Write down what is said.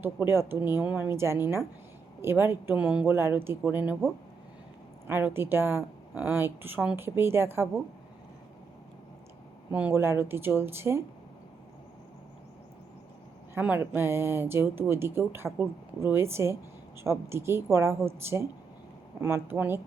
করে অত নিয়ম আমি জানি না। এবার একটু মঙ্গল আরতি করে নেব। আরতিটা একটু সংক্ষেপেই দেখাবো। মঙ্গল আরতি চলছে। আমার যেহেতু ওদিকেও ঠাকুর রয়েছে, সব দিকেই করা হচ্ছে। আমার তো অনেক।